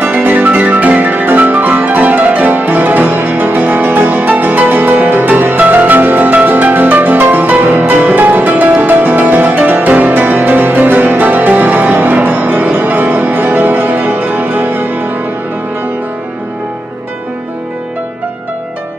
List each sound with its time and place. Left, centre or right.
0.0 s music: right